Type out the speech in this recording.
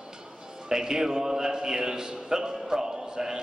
Thank you. That is Philip Rawls.